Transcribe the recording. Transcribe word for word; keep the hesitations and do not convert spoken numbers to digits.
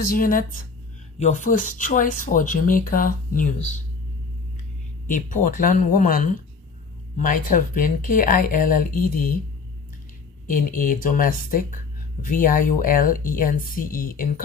Unit, your first choice for Jamaica news. A Portland woman might have been K I L L E D in a domestic V I O L E N C E.